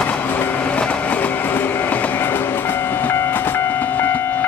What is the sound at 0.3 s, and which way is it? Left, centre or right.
Train, left.